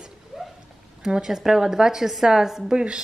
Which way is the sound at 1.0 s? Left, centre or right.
Centre.